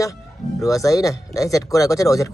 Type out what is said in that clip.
Rửa giấy này, đấy, giật con này có chế độ giật.